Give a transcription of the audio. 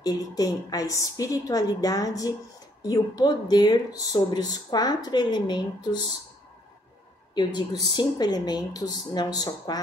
Ele tem a espiritualidade e o poder sobre os quatro elementos. Eu digo cinco elementos, não só quatro.